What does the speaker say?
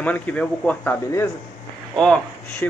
Semana que vem eu vou cortar, beleza? Ó, chegou.